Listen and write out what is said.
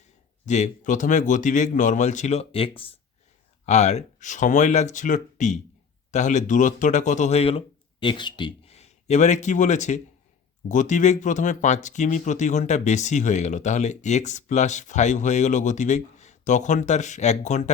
যে প্রথমে গতিবেগ নর্মাল ছিল এক্স আর সময় লাগছিল টি, তাহলে দূরত্বটা কত হয়ে গেল? এক্স টি। এবারে কি বলেছে? গতিবেগ প্রথমে 5 কিমি প্রতি ঘন্টা বেশি হয়ে গেল, তাহলে এক্স প্লাস 5 হয়ে গেল গতিবেগ। তখন তার 1 ঘন্টা।